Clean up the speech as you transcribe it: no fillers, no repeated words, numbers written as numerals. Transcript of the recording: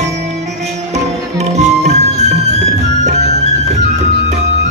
(no speech)